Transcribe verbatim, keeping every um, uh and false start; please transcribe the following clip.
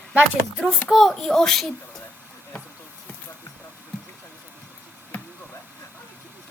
Macie zdrówko i oshi.